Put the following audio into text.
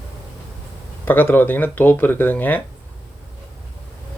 பக்கத்தில் பார்த்திங்கன்னா தோப்பு இருக்குதுங்க.